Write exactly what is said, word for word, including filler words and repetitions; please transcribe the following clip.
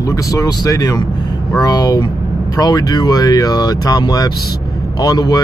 Lucas Oil Stadium, where I'll probably do a uh, time lapse on the way.